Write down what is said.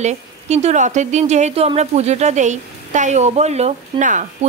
কিন্তু রথের দিন যেহেতু আমরা পুজোটা দেই, তাই ও বলল না।